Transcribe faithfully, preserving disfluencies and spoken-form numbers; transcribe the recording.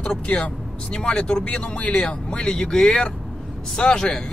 Патрубки, снимали турбину, мыли, мыли Е Г Р, сажи.